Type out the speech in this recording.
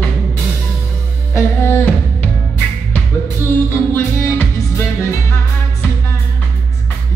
But ooh, the wind is very high tonight.